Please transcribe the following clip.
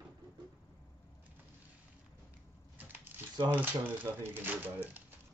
You saw this coming, there's nothing you can do about it.